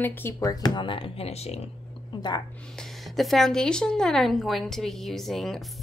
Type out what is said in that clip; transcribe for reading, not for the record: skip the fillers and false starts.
Going to keep working on that and finishing that. The foundation that I'm going to be using